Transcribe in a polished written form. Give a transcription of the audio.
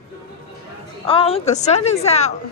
Oh, look, the sun is out.